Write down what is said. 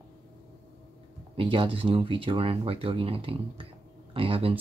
We got this new feature on Android 13, I think. I haven't